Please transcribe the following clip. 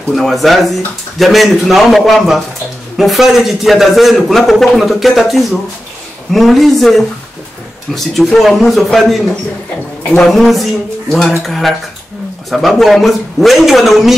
Kuna wazazi. Jameni, tunaomba kwamba mfanye jitihada zenu kunapokuwa kunatokea tatizo, muulize, msichukue uamuzi wa nini, uamuzi wa haraka haraka, kwa sababu waamuzi wengi wanaumia.